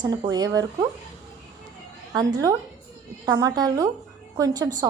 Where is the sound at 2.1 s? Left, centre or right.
Centre.